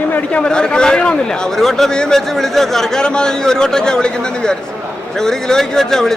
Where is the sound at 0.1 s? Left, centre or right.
Centre.